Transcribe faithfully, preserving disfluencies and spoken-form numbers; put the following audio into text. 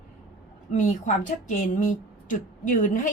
มีความชัดเจนมีจุดยืนให้